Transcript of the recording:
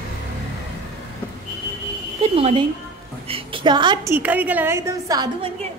Good morning. क्या टीका वीका लगा, एकदम साधु बन गए।